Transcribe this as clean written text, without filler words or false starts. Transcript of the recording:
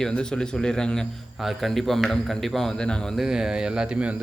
வந்து சொல்லிடுறாங்க. கண்டிப்பாக மேடம், கண்டிப்பாக வந்து நாங்கள் வந்து எல்லாத்தையுமே வந்து.